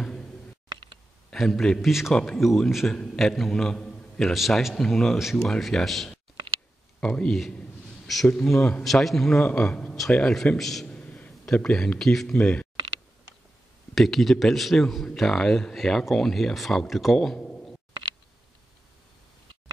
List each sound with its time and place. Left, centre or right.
1.3 s a man's voice: centre
8.1 s a man's voice: centre
9.4 s a man's voice: centre
10.9 s a sound: centre
11.4 s speech: centre
13.9 s a man's voice: centre